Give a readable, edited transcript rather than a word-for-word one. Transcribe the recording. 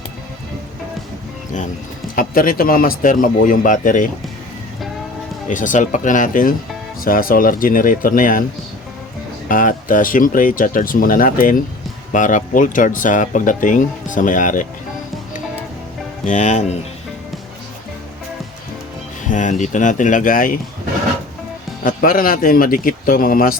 Yan. After nito mga master, mabuo yung battery. Isasalpak na natin sa solar generator na yan. At syempre, charge muna natin para full charge sa pagdating sa may-ari. Yan. Yan, dito natin lagay. At para natin madikit to mga master,